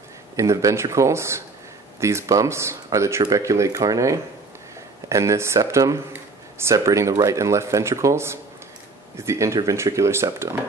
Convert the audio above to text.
In the ventricles, these bumps are the trabeculae carneae, and this septum separating the right and left ventricles is the interventricular septum.